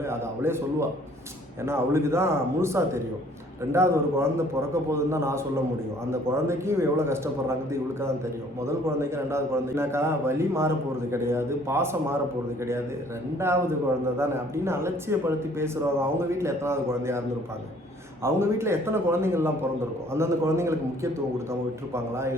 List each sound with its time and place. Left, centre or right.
0.0 s speech: centre
14.2 s speech: centre